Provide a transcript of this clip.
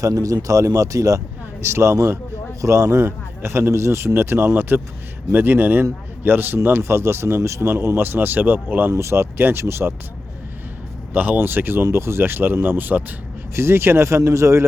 Efendimizin talimatıyla İslam'ı, Kur'an'ı, Efendimizin sünnetini anlatıp Medine'nin yarısından fazlasını Müslüman olmasına sebep olan Musab, genç Musab. Daha 18-19 yaşlarında Musab. Fiziken Efendimiz'e öyle